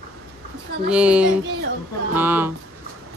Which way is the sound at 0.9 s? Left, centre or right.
Centre.